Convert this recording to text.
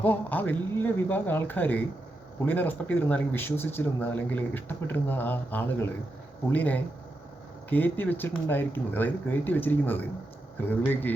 അപ്പോൾ ആ വലിയ വിഭാഗം ആൾക്കാർ പുള്ളിനെ റെസ്പെക്ട് ചെയ്തിരുന്ന അല്ലെങ്കിൽ വിശ്വസിച്ചിരുന്ന അല്ലെങ്കിൽ ഇഷ്ടപ്പെട്ടിരുന്ന ആ ആളുകൾ പുള്ളിനെ കയറ്റി വെച്ചിട്ടുണ്ടായിരിക്കുന്നത്, അതായത് കയറ്റി വെച്ചിരിക്കുന്നത് ഹൃദയത്തിലേക്ക്.